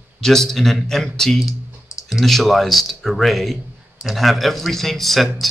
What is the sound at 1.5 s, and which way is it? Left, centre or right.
Clicking, left.